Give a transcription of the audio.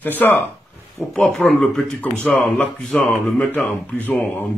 C'est ça. Faut pas prendre le petit comme ça en l'accusant, en le mettant en prison, en